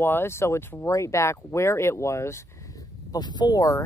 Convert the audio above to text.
Was, so it's right back where it was before.